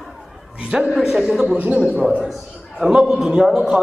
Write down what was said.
گۈزەل بىر شەكىلدە بولۇشىنى ئۈمىد قىلىۋاتىمىز. ئەمما بۇ دۇنيانىڭ.